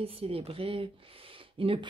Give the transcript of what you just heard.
Célébrer et ne plus.